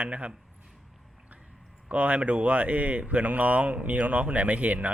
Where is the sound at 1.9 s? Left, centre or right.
Right.